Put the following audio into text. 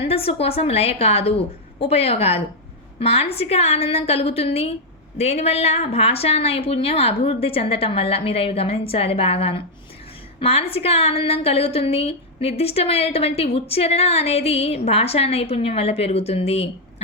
ఛందస్సు కోసం లయ కాదు. ఉపయోగాలు: మానసిక ఆనందం కలుగుతుంది. దేనివల్ల? భాషా నైపుణ్యం అభివృద్ధి చెందటం వల్ల. మీరు అవి గమనించాలి బాగాను. మానసిక ఆనందం కలుగుతుంది. నిర్దిష్టమైనటువంటి ఉచ్చారణ అనేది భాషా నైపుణ్యం వల్ల పెరుగుతుంది.